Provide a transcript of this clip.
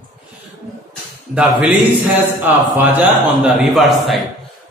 The village has a bazaar on the river side.